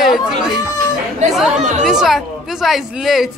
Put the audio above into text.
This one is late.